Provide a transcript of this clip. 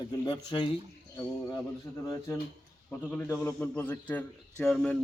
একজন ব্যবসায়ী, এবং আমাদের সাথে রয়েছেন কতগুলি ডেভেলপমেন্ট প্রজেক্টের চেয়ারম্যান।